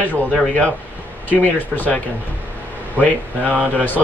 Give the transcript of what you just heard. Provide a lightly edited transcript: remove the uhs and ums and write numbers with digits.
Visual, there we go. 2 meters per second. Wait, no, did I slow